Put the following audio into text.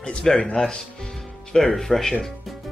It's very nice. It's very refreshing.